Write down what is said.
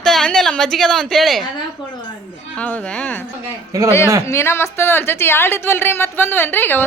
ಅಂದೆಲ್ಲ ಮಜ್ಜಿಗೆ ಅದಾವ ಅಂತ ಹೇಳಿ. ಹೌದಾ? ಮೀನಾ ಮಸ್ತ್ ಅದಾವಲ್ ಜೊತೆ. ಯಾರ್ಡ್ ಇದ್ವಲ್ರಿ, ಮತ್ ಬಂದ್ವನ್ರಿ ಈಗ?